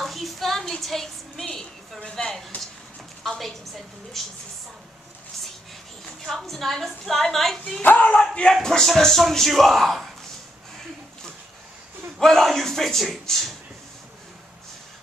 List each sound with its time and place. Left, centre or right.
0.0 s a sound: centre
1.4 s a sound: centre
3.3 s a woman's voice: centre
6.2 s a woman's voice: centre
7.8 s speech: left
8.6 s a woman's voice: centre
12.2 s a woman's voice: centre